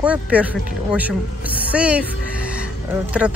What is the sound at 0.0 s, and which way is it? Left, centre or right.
Speech, centre.